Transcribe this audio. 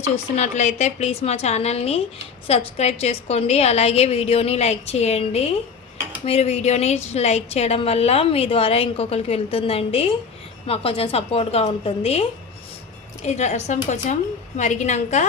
చూస్తున్నట్లయితే ప్లీజ్ మా ఛానల్ని సబ్స్క్రైబ్ చేసుకోండి. అలాగే వీడియోని లైక్ చేయండి. మీరు వీడియోని లైక్ చేయడం వల్ల మీ ద్వారా ఇంకొకరికి వెళ్తుందండి, మాకు కొంచెం సపోర్ట్గా ఉంటుంది. ఈ రసం కొంచెం మరిగినాక.